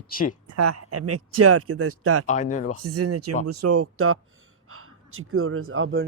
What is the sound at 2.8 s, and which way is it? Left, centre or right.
Speech, right.